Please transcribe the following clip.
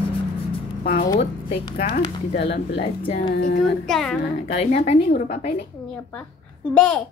PAUD, TK di dalam belajar. Itu Nah, kali ini apa ini? Huruf apa ini? Ini apa? B.